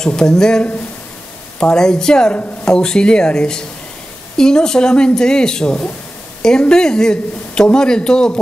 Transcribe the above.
Suspender, para echar auxiliares. Y no solamente eso, en vez de tomar el todo